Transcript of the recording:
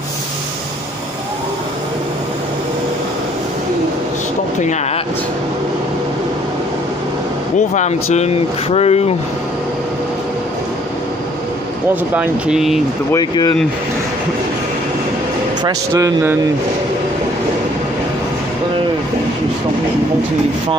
Stopping at Wolverhampton, Crewe, Waterbanky, the Wigan, Preston, and I don't know if she's stopping at Halting.